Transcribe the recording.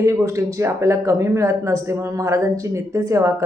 गोष्टींची आपल्याला कमी मिळत नसते, म्हणून महाराजांची नित्यसेवा.